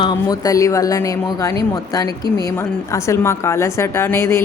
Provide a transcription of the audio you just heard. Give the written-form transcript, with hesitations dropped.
అమ్ము తల్లి వల్లనేమో కానీ మొత్తానికి మేము అసలు మాకు అలసట అనేది.